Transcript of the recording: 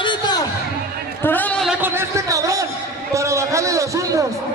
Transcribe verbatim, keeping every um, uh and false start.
Ahorita, probémosle con este cabrón para bajarle los humos.